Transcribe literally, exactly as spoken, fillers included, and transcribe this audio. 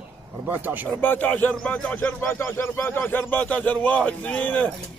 أربعة عشر. أربعة عشر أربعة عشر أربعة عشر أربعة عشر أربعة عشر واحد اثنين.